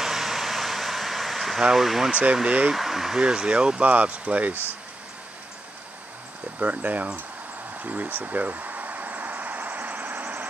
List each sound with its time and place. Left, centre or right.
0.0 s a sound: centre
2.7 s speech: centre; by 4.6 s right
6.6 s speech: right
7.8 s vehicle: right